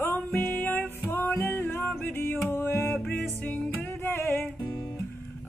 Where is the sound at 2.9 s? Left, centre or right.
Centre.